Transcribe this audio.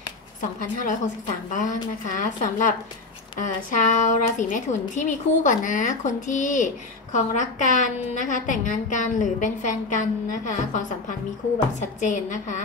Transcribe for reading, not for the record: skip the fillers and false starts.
2563 บ้างนะคะสำหรับ ชาวราศีเมถุนที่มีคู่ก่อนนะ คนที่ครองรักกันนะคะ แต่งงานกันหรือเป็นแฟนกันนะคะความสัมพันธ์มีคู่แบบชัดเจนนะคะ